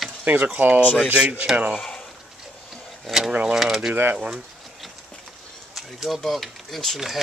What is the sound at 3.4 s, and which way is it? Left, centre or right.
Speech, centre.